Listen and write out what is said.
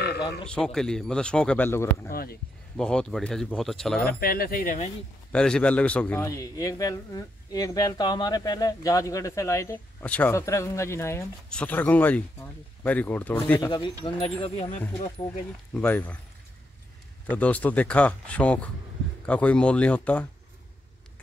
शौक के लिए, मतलब शौक है बैलों को रखना। हाँ जी। बहुत बढ़िया जी, बहुत अच्छा लगा। पहले से ही रहे जी, पहले से बैलों के शौकीन। हाँ जी, एक बैल था हमारे पहले, जहाजगढ़ से लाए थे। अच्छा। 17 गंगा जी नहाए हम। 17 गंगा जी। हाँ जी। भाई रिकॉर्ड तोड़ दिया। गंगा जी का भी हमें पूरा शौक है जी। भाई वाह। तो दोस्तों देखा, शौक का कोई मोल नहीं होता।